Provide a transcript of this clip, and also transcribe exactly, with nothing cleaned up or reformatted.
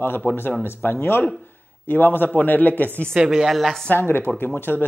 Vamos a ponérselo en español y vamos a ponerle que sí se vea la sangre, porque muchas veces